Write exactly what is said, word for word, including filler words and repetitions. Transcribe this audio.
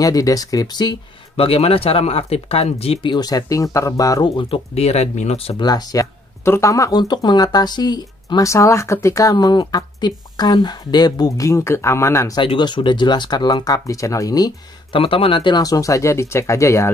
Di deskripsi bagaimana cara mengaktifkan G P U setting terbaru untuk di Redmi Note sebelas ya. Terutama untuk mengatasi masalah ketika mengaktifkan debugging keamanan. Saya juga sudah jelaskan lengkap di channel ini. Teman-teman nanti langsung saja dicek aja ya.